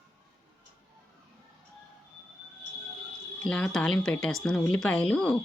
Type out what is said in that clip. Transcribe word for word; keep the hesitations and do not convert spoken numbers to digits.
ఇలాగ తాలింపు పెట్టేస్తున్నాను. ఉల్లిపాయలు.